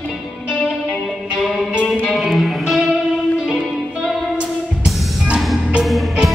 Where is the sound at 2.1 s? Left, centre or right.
Centre.